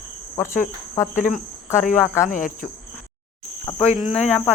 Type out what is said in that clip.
കുറച്ച് പത്തിലും കറിയും ആക്കാമെന്ന് വിചാരിച്ചു. അപ്പോൾ ഇന്ന് ഞാൻ.